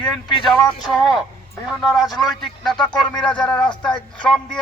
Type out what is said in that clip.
BNP জামাত সহ বিভিন্ন রাজনৈতিক নেতাকর্মীরা যারা রাস্তায় শ্রম দিয়ে।